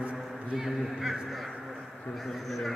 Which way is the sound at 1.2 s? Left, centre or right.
Centre.